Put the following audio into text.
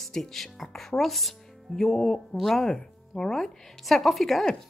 Stitch across your row. All right, so off you go.